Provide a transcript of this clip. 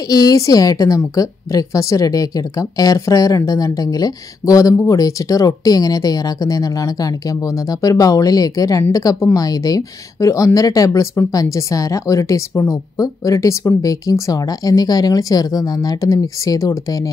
Easy ആയിട്ട് നമുക്ക് breakfast റെഡിയാക്കി എടുക്കാം. എയർ ഫ്രയർ ഉണ്ടെന്നുണ്ടെങ്കിൽ ഗോതമ്പ് പൊടി വെച്ചിട്ട് റൊട്ടി എങ്ങനെയാണ് തയ്യാറാക്കുന്നതെന്നുള്ളതാണ് കാണിക്കാൻ പോകുന്നത്. അപ്പോൾ ഒരു ബൗളിലേക്ക് 2 കപ്പ് മൈദയും ഒരു 1.5 ടേബിൾ സ്പൂൺ പഞ്ചസാര, 1 ടീസ്പൂൺ ഉപ്പ്, 1 teaspoon baking soda എന്നീ കാര്യങ്ങൾ ചേർത്ത് നന്നായിട്ടൊന്ന് മിക്സ് ചെയ്ത് കൊടുത്തതിന്.